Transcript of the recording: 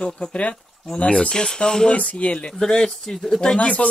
Копрят. У нас Нет. все столбы съели. Здрасте. У нас.